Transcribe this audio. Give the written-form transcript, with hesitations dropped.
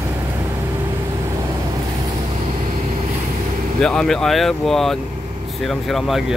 Dia ambil air buat siram-siram lagi.